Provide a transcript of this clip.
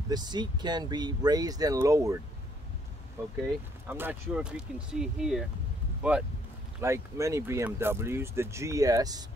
The seat can be raised and lowered, okay? I'm not sure if you can see here, but like many BMWs, the GS.